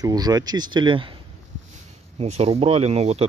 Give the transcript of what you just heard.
Уже очистили, мусор убрали, но вот